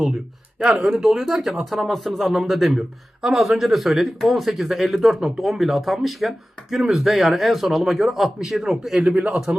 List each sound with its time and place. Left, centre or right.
0.6 s a man's voice: centre
9.0 s a man's voice: centre